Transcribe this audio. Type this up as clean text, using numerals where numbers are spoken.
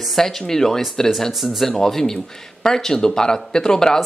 7.319.000. Partindo para a Petrobras,